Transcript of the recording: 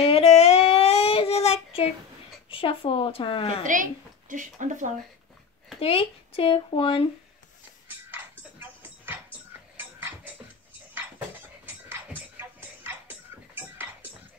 It is electric shuffle time. Okay, 3, just on the floor. 3, 2, 1.